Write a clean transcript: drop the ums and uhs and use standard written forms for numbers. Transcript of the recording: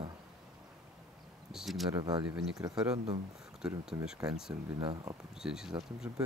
Zignorowali wynik referendum, w którym to mieszkańcy Lublina opowiedzieli się za tym, żeby